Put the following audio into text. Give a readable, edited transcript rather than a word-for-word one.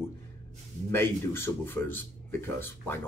May do subwoofers because why not?